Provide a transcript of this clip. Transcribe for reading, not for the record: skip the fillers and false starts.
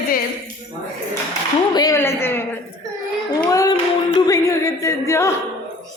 খুব ভেঙে ফেলেছে, ওর মুন্ডু ভেঙে গেছে যা।